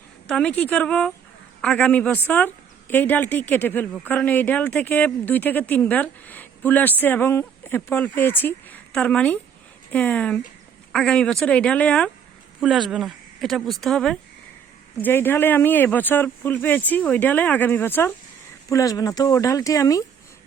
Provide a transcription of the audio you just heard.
তো আমি কি করব, আগামী বছর এই ডালটি কেটে ফেলবো, কারণ এই ডাল থেকে 2 থেকে 3 বার ফুল আসছে এবং ফল পেয়েছি। তার মানে আগামী বছর এই ডালে আর ফুল আসবে না, এটা বুঝতে হবে। যেই ডালে আমি এবছর ফুল পেয়েছি ওই ডালে আগামী বছর ফুল আসবে না। তো ও ডালটি আমি